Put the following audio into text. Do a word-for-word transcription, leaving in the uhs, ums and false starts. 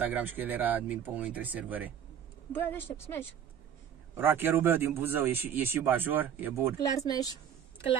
Instagram și că el era admin pe unul dintre servere. Băi, deștept, smash. Rockerul meu din Buzău e și, e și major, e bun. Clar smash. Clar.